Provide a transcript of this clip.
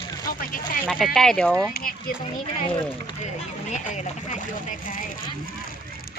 เข้าไปใกล้ๆ มาใกล้ๆเดี๋ยว เนี่ยยืนตรงนี้ก็ได้ นี่ เออยืนตรงนี้เออแล้วก็ถ่ายโยนไกลๆ